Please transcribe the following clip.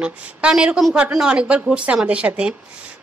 না, কারণ এরকম ঘটনা অনেকবার ঘটছে আমাদের সাথে।